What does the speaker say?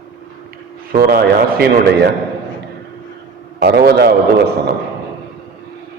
சூரா யாசீனுடைய 60வது வசனம்.